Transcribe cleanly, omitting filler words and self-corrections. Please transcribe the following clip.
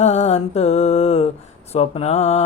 Swapna.